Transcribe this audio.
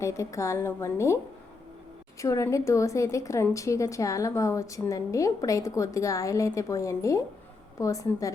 అయితే కాలనివ్వండి. చూడండి, దోశ అయితే క్రంచీగా చాలా బాగా వచ్చిందండి. ఇప్పుడైతే కొద్దిగా ఆయిల్ అయితే పోయండి. పోసిన తర్వాత.